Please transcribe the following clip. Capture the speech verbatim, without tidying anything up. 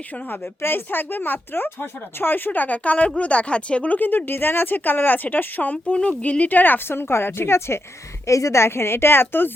হবে। প্রাইস থাকবে মাত্র ছয়শো টাকা। ছয়শো টাকা। কালারগুলো দেখাচ্ছে, এগুলো কিন্তু ডিজাইন আছে, কালার আছে। এটা সম্পূর্ণ গিলিটার আফসন করা, ঠিক আছে? এই যে দেখেন, এটা এত।